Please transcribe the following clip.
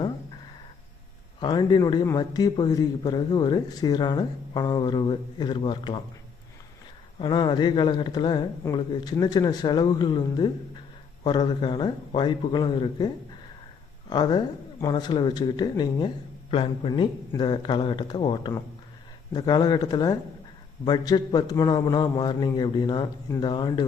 ஆண்டினுடைய மத்திய பகுதிக்கு பிறகு ஒரு சீரான பண வரவு எதிர்பார்க்கலாம். ஆனால் அதே காலகட்டத்தில் உங்களுக்கு சின்ன சின்ன செலவுகள் வர்றதுக்கான வாய்ப்புகளும் இருக்குது. அதை மனசில் வச்சுக்கிட்டு நீங்கள் பிளான் பண்ணி இந்த காலகட்டத்தை ஓட்டணும். இந்த காலகட்டத்தில் பட்ஜெட் பத்மநாபனாக மாறினீங்க அப்படின்னா இந்த ஆண்டு.